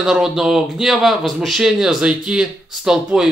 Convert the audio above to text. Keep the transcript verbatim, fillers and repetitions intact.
Народного гнева, возмущения зайти с толпой.